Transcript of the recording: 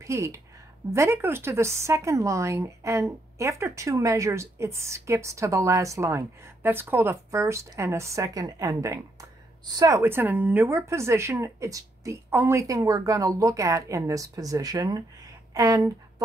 Repeat. Then it goes to the second line, and after two measures, it skips to the last line. That's called a first and a second ending. So it's in a newer position. It's the only thing we're going to look at in this position. And the